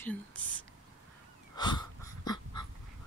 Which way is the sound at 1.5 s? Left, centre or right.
Centre.